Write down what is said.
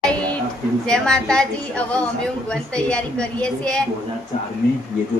જય માતાજી. હવે અમે ઊંઘવાની તૈયારી કરીએ છીએ. 2004 में ये जो।